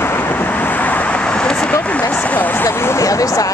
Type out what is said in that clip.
But it's the Gulf of Mexico, so that means on the other side.